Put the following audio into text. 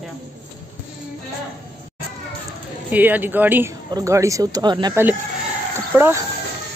ये आज गाड़ी, और गाड़ी से उतारना है पहले कपड़ा।